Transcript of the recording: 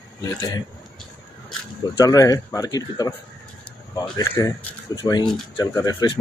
लेते हैं। तो चल रहे हैं मार्केट की तरफ और देखते हैं कुछ वहीं चलकर रिफ्रेश।